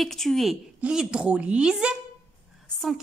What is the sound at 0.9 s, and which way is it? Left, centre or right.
A woman's voice, centre.